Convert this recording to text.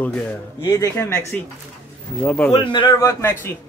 हो गया। ये देखें मैक्सी, जबरदस्त। Full mirror work maxi.